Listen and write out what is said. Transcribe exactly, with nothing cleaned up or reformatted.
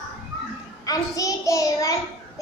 And sweet everyone.